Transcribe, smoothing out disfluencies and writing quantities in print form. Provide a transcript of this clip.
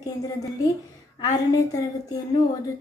ಕೇಂದ್ರದಲ್ಲಿ 6ನೇ ತರಗತಿಯನ್ನು.